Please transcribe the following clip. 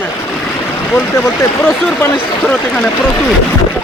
বলতে বলতে প্রচুর পানির স্রোত এখানে, প্রচুর।